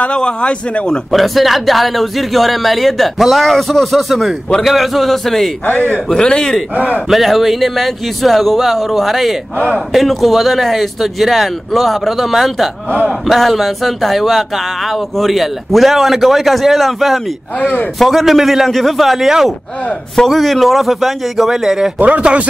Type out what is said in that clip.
Waa haysane una. War Xuseen Cabdi Xalane, wasiirkii hore maaliyadda. Malaaga cusub oo soo sameeyey. Wargabay cusub oo soo sameeyey, wuxuuna yidhi: madaxweyne maankiisu hago waa horuu haraye, in quwadana haysto jiraan loo habrado maanta, ma halmaansan tahay waaqaca caawa ka hor yaalla. Wadaawana gabaykaas eedaan fahmi. Foga dhimidi lankifafaaliyaw fogigii noola fafaanjay gabay leere. War horta.